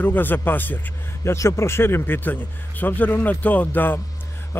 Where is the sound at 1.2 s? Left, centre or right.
Left.